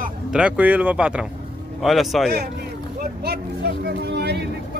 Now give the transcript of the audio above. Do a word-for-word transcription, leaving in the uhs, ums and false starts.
Tranquilo, meu patrão. Olha só aí. Bota o seu canal aí.